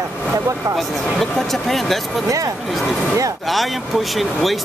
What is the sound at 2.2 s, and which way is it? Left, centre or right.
Speech, right.